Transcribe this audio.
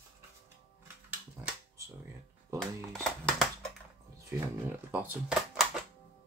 Right, so we get Blaze and the 300 at the bottom.